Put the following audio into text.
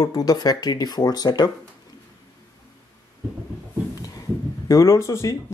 To the factory default setup. You will also see